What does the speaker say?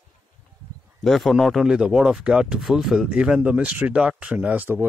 Therefore, not only the word of God to fulfill, even the mystery doctrine, as the